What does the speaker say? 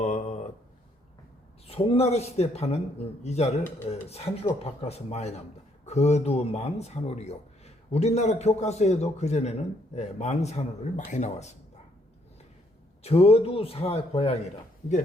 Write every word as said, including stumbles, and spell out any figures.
어, 송나라 시대 파는 이자를 산으로 바꿔서 많이 나옵니다. 거두망 산울이요. 우리나라 교과서에도 그전에는 망산울을 많이 나왔습니다. 저두사 고향이라. 이게.